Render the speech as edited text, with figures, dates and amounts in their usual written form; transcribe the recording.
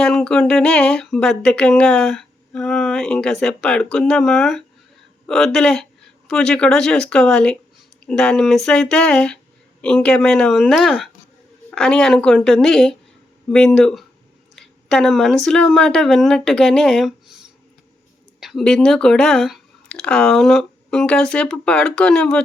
అనుకుంటూనే బద్ధకంగా ఇంకాసేపు పడుకుందామా, వద్దులే పూజ కూడా చేసుకోవాలి, దాన్ని మిస్ అయితే ఇంకేమైనా ఉందా అని అనుకుంటుంది బిందు. తన మనసులో మాట విన్నట్టుగానే బిందు కూడా అవును ఇంకాసేపు పడుకోనివ్వచ్చు.